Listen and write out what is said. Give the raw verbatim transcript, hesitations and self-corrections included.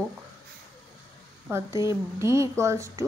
অতএব D equals to.